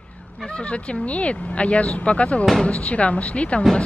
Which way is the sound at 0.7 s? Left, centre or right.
Left.